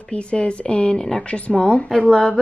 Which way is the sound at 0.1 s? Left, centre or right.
Left.